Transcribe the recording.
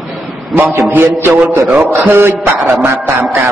បោះជំហានចូលទៅរកឃើញបរមត្តតាមការ។